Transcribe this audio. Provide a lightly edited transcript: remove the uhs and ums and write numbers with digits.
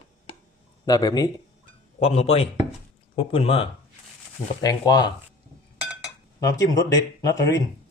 ได้แบบนี้ คว่ำลงไป ปุ๊บขึ้นมา กินกับแตงกวา น้ำจิ้มรสเด็ดนัตริน